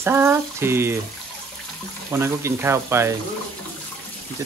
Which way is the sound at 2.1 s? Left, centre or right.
Centre.